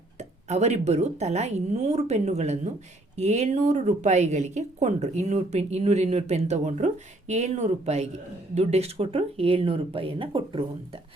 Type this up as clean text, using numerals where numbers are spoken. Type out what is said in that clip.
ಅವರಿಬ್ಬರು ತಲಾ 200 ಪೆನ್ನುಗಳನ್ನು 700 ರೂಪಾಯಿಗಳಿಗೆ ಕೊಂಡ್ರು. 200 pen, 200 200 pen ತೊಗೊಂಡ್ರು 700 ರೂಪಾಯಿಗೆ. ದುಡ್ಡು ಎಷ್ಟು ಕೊಟ್ಟರು? 700 ರೂಪಾಯಿಯನ್ನು ಕೊಟ್ಟರು ಅಂತ.